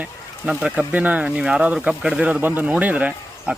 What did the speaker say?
ನಂತರ ಕಬ್ಬಿನ ನೀವು ಯಾರಾದರೂ ಕಬ್ಬು ಕಡ್ದಿರೋದು ಬಂದು ನೋಡಿದರೆ ಆ.